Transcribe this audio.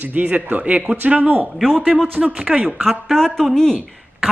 DZ、こちらの両手持ちの機械を買った後に買